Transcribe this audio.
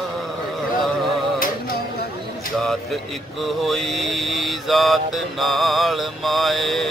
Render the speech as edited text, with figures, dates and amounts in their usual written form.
ذات اک ہوئی ذات نال مائے۔